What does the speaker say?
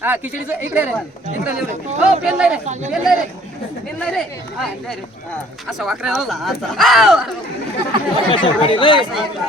हा, खिचडीचं इकडे रे, इकडे रे. हो, पेन नाही रे, पेन नाही रे, पेन नाही रे. हा, नाही रे. असं वाकरे हो.